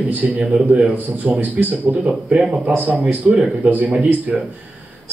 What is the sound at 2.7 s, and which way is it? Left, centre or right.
Speech, right.